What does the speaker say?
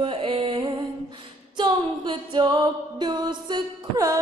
เองจ้องกระจกดูสักครั้ง